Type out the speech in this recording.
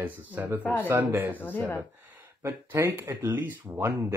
As the Sabbath or Sunday as the Sabbath. But take at least one day.